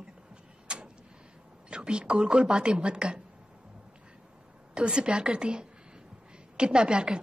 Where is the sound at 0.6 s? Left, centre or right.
Right.